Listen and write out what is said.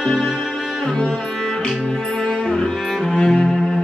(no speech)